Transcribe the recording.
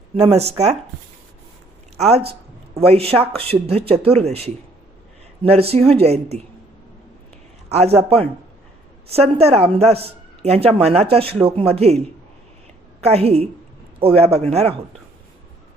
नमस्कार. आज वैशाख शुद्ध चतुर्दशी, नरसिंह जयंती. आज आपण संत रामदास यांच्या मनाच्या श्लोकमधील काही ओव्या बघणार आहोत.